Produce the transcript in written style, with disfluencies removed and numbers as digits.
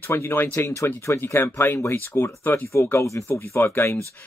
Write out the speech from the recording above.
2019-2020 campaign, where he scored 34 goals in 45 games.